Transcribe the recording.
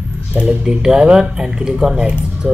Select the driver and click on next. So